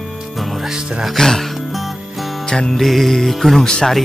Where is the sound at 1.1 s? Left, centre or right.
Centre.